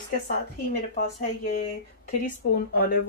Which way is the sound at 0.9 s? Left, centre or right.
Left.